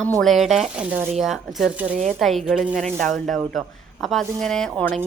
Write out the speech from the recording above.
ആ മുളയുടെ എന്താ പറയുക, ചെറിയ ചെറിയ തൈകൾ ഇങ്ങനെ ഉണ്ടാവും കേട്ടോ. അപ്പോൾ അതിങ്ങനെ ഉണങ്ങി.